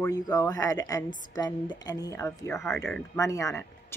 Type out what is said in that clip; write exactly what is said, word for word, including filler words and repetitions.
You go ahead and spend any of your hard-earned money on it.